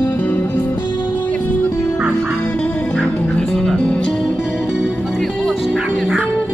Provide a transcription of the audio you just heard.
Иди сюда. Смотри, лошадь.